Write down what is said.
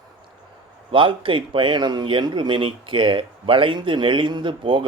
வாழ்க்கை பயணம் என்று மினிக்க வளைந்து நெளிந்து போக.